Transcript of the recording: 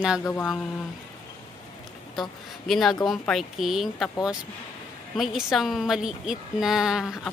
Ginagawang parking. Tapos may isang maliit na